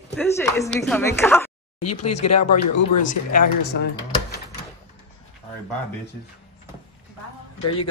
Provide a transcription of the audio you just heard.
This shit is becoming common. Can you please get out, bro? Your Uber is out here, son. All right, bye, bitches. Bye. There you go.